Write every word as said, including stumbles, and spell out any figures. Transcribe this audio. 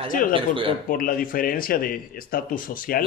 Sí, o sea, por, por, por la diferencia de estatus social.